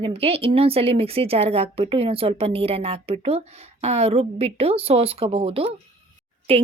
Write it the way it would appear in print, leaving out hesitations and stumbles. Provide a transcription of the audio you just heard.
ನಿಮಗೆ ಇನ್ನೊಂದ್ಸಲ ಮಿಕ್ಸಿ ಜಾರ್ಗೆ ಹಾಕ್ಬಿಟ್ಟು ಇನ್ನೊಂದು ಸ್ವಲ್ಪ ನೀರನ್ನು ಹಾಕ್ಬಿಟ್ಟು ರುಬ್ಬಿಟ್ಟು ಸೋಸ್ಕೋಬಹುದು.